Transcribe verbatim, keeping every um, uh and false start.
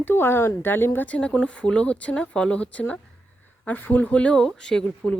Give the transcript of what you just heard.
কিন্তু ডালিম গাছে না কোনো ফুলও হচ্ছে না, ফলও হচ্ছে না। আর ফুল হলেও সেগুলো ফুল।